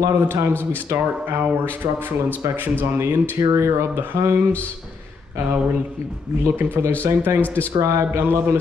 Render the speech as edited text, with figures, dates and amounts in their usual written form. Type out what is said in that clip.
A lot of the times we start our structural inspections on the interior of the homes. We're looking for those same things described: unlevelness